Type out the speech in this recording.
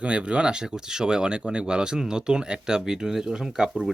Everyone, আশা করছি সবাই অনেক অনেক ভালো আছেন। নতুন একটা ভিডিও নিয়ে চলে আসলাম কাপড়।